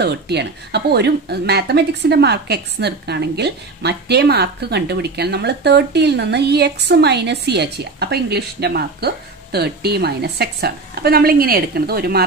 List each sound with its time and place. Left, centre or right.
0.0 s speech: right